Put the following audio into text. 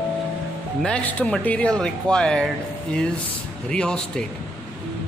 Next material required is rheostat.